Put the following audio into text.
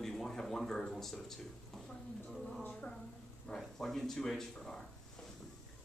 Have one variable instead of two? Plug in 2h for r. Right, plug in 2h for r.